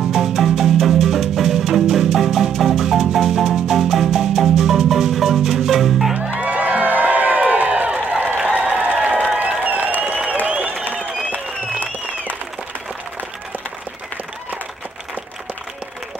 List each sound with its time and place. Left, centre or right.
0.1 s music: centre
3.6 s marimba: centre
5.6 s music: centre
6.4 s crowd: right
8.4 s a sound: right
10.0 s applause: right